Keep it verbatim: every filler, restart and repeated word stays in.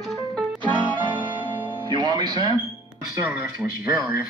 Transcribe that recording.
You want me, Sam? Stairlift was very